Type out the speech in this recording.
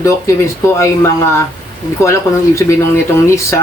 Documents ko ay mga, hindi ko alam kung anong ibig sabihin ng nitong Nissan.